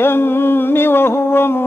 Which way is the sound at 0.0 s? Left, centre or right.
Left.